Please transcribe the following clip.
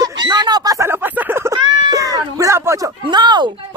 No, no, pásalo, pásalo. Cuidado, Pocho. No.